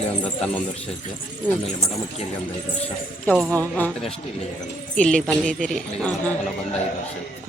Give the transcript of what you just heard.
ಒಂದು 11 ವರ್ಷ ಇದ್ದೆ. ಆಮೇಲೆ ಮಡಮಕ್ಕಿಯಲ್ಲಿ ಒಂದು 5 ವರ್ಷ. ಓಹೋ ಹಾಂ. ಮತ್ತೆ ನೆಕ್ಸ್ಟ್ ಇಲ್ಲಿ ಬಂದೆ. ಇಲ್ಲಿ ಬಂದಿದ್ದೀರಿ. ಇಲ್ಲಿಗೆ ಪುನಃ ಬಂದು 5 ವರ್ಷ ಆಯ್ತು.